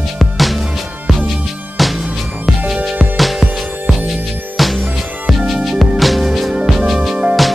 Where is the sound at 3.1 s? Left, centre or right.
Centre.